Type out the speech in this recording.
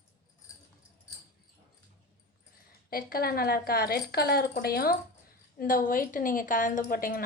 Red colour நல்லா இருக்கா? Red colour கூடயும் இந்த ஒயிட்டு நீங்கள் கலந்து போட்டிங்கன்னா.